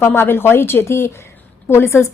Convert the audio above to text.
આવેલ હોય, જેથી પોલીસ.